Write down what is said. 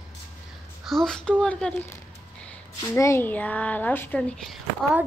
House tour करें? नहीं यार, हाउस टूर नहीं। और।